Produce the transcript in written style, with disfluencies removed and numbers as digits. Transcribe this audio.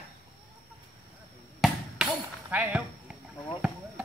Đúng, 2 đều. 1-1.